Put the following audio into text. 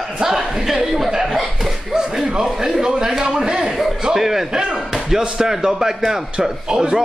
Attack. He can't hit you with that. There you go. There you go. Now you got one hand. Go. Steven, Hit him. Just turn. Don't back down. Turn. Always.